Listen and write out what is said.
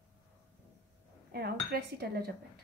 And I'll press it a little bit.